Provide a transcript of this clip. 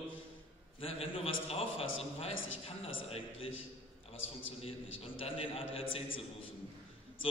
Ne, wenn du was drauf hast und weißt, ich kann das eigentlich, aber es funktioniert nicht. Und dann den ADAC zu rufen. So,